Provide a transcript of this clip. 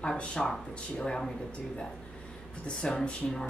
I was shocked that she allowed me to do that. Put the sewing machine on.